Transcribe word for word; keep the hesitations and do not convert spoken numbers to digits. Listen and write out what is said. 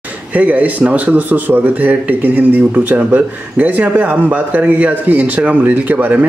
Hey guys, नमस्कार दोस्तों, स्वागत है take in Hindi YouTube channel पर। गाइस यहाँ पे हम बात करेंगे कि आज की इंस्टाग्राम रील के बारे में।